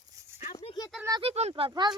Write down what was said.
આપણે ખેતર નથી પણ પપ્પા.